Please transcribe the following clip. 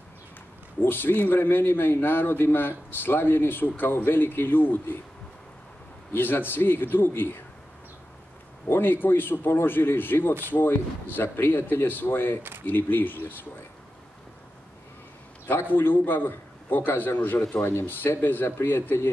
U svim vremenima i narodima slavljeni su kao veliki ljudi, iznad svih drugih, oni koji su položili život svoj za prijatelje svoje ili bližnje svoje. Takvu ljubav, pokazanu žrtvovanjem sebe za prijatelje,